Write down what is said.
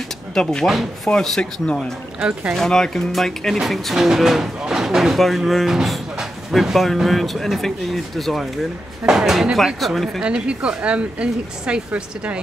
11569. Okay. And I can make anything to order, all your bone runes, rib bone runes, anything that you desire, really. Okay. Any plaques or anything. And have you got anything to say for us today?